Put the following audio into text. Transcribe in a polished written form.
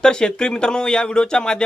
तर शेतकरी मित्रांनो, या व्हिडिओच्या माध्यमातून.